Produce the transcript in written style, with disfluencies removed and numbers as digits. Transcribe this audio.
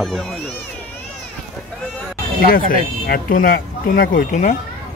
ঠিক আছে। আর টোনা, টোনা কই? টোনা?